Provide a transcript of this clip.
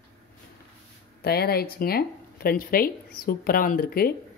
தயாராகிடுச்சுங்க. French fry சூப்பராக வந்திருக்கு.